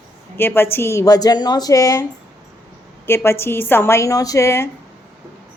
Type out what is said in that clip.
કે પછી વજનનો છે, કે પછી સમયનો છે?